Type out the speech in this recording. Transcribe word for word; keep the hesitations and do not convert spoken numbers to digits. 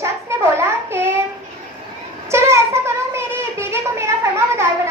शख्स ने बोला कि चलो ऐसा करो, मेरी बीवी को मेरा फर्माबरदार बना।